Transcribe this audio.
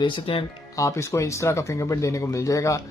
देख सकते हैं आप इसको इस तरह का फिंगरप्रिंट देने को मिल जाएगा।